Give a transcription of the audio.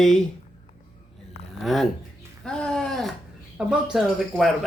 Ayan. About sa requirement.